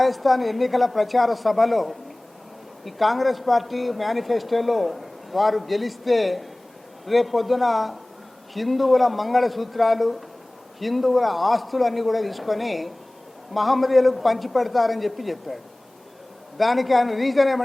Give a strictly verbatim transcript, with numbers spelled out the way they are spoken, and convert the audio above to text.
రాజస్థాన్ ఎన్నికల ప్రచార సభలో ఈ కాంగ్రెస్ పార్టీ మేనిఫెస్టోలో వారు గెలిస్తే రేపొద్దున హిందువుల మంగళసూత్రాలు, హిందువుల ఆస్తులన్నీ కూడా తీసుకొని మహమ్మదీయులకు పంచిపెడతారని చెప్పి చెప్పాడు. దానికి ఆయన రీజన్ ఏమంటే.